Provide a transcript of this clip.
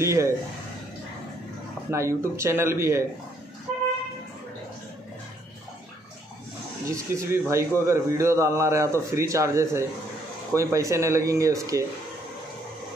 है, अपना YouTube channel भी है। जिस किसी भी भाई को अगर वीडियो डालना रहा तो फ्री चार्जेस है, कोई पैसे नहीं लगेंगे उसके।